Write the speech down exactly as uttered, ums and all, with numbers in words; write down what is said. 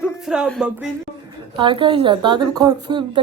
Travma benim. Arkadaşlar, daha da bir korku filmi.